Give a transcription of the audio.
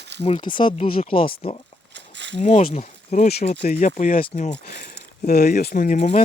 Мультисад дуже класно. Можна вирощувати, я поясню основні моменти.